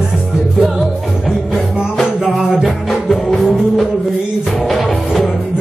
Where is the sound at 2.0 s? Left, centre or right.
Centre.